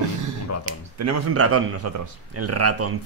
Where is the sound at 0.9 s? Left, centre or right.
Right.